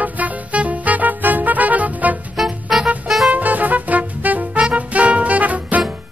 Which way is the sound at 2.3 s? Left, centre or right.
Centre.